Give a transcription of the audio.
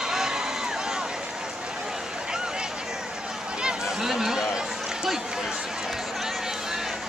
Timeout. Clayton.